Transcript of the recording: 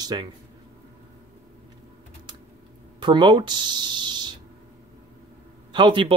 Promotes healthy